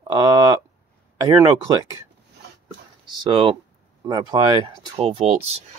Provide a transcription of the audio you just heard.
I hear no click. So I'm gonna apply 12 volts.